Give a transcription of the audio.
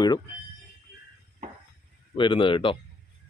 വീടും വരുന്നത് കേട്ടോ.